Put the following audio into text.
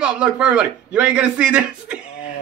Up, look for everybody. You ain't gonna see this.